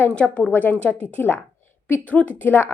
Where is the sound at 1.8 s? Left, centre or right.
Left.